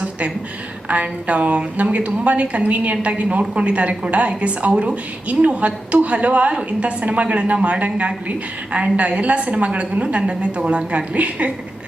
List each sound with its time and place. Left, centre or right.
0.9 s a woman's voice: right